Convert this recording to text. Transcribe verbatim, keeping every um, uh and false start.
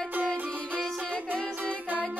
Тӹдӹ вечӹ кыжы.